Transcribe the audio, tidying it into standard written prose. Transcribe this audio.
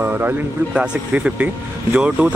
Royal Enfield classic 350 जो